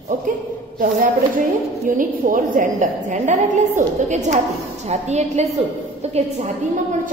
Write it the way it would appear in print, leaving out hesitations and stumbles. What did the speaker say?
Okay, તો હવે આપણે જોઈએ unit 4, gender. Gender એટલે શું? તો કે જાતિ. જાતિ એટલે શું? તો કે જાતિમાં પણ